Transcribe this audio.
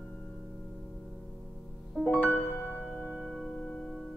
(no speech)